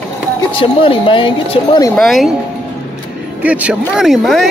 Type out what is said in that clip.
Get your money, man. Get your money, man. Get your money, man.